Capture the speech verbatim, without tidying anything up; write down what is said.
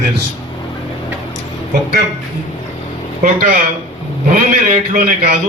తెలుసు. ఒక్క ఒక భూమి రేట్లోనే కాదు.